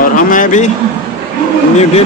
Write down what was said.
और हम हैं अभी न्यू दिल्ली।